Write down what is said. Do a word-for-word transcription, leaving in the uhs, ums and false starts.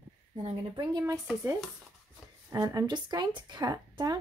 Then I'm going to bring in my scissors and I'm just going to cut down.